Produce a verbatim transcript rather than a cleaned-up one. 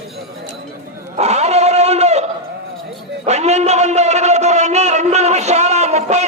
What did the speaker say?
ఆరవ రౌండ్ పన్నెండు వందల అడుగుల దూరాన్ని రెండు నిమిషాల ముప్పై.